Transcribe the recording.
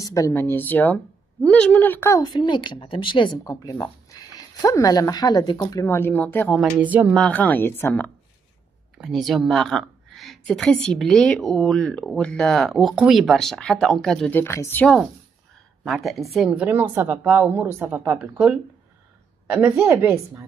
بالنسبة للمغنيسيوم نجمو نلقاوه في الماكلة، معناتها مش لازم complément. فما لا محالة des compléments alimentaires en magnésium marin، يتسمى magnésium marin، c'est très ciblé وقوي برشا، حتى en cas de dépression، معناتها إنسان vraiment ça va pas، اموره ça va pas بالكل، ما فيها باس.